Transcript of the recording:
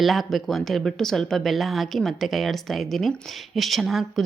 ಬೆಲ್ಲ ಹಾಕಬೇಕು ಅಂತ ಹೇಳ್ಬಿಟ್ಟು ಸ್ವಲ್ಪ ಬೆಲ್ಲ ಹಾಕಿ ಮತ್ತೆ ಕೈ ಆಡಿಸ್ತಾ ಇದ್ದೀನಿ. ಎಷ್ಟು ಚೆನ್ನಾಗಿ.